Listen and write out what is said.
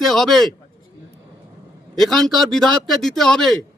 হবে, এখানকার বিধায়ককে দিতে হবে।